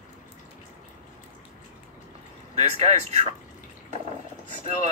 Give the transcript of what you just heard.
This guy's still.